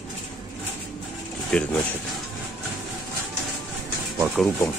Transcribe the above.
Теперь, значит, по крупам.